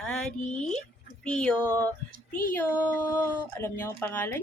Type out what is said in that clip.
Daddy Theo. Theo! Alam niyo ang pangalan?